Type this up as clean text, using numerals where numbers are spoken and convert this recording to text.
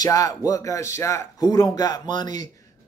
Shot, what got shot, who don't got money.